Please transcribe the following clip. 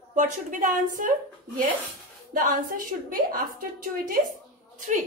What should be the answer? Yes, the answer should be after 2 it is 3.